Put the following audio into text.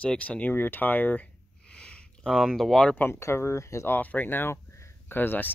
A new rear tire. The water pump cover is off right now because I